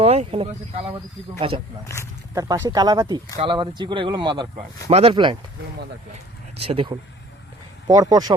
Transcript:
এখানে। কালাপাতি চিকু। আচ্ছা, তার পাশে কালাপাতি। কালাপাতি চিকুর, এগুলো mother plant. Mother plant. এগুলো মাদার প্লান্ট। আচ্ছা, দেখুন পরপর সব।